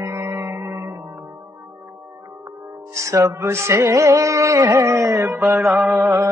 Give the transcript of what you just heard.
सबसे है बड़ा।